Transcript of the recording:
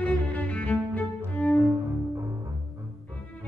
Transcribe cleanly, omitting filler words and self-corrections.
(no speech)